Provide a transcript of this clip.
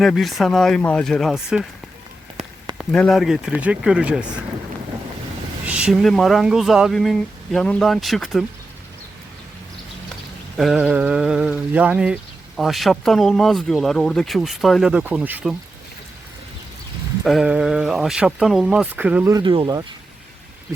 Yine bir sanayi macerası neler getirecek göreceğiz. Şimdi marangoz abimin yanından çıktım. Yani ahşaptan olmaz diyorlar. Oradaki ustayla da konuştum. Ahşaptan olmaz, kırılır diyorlar. Bir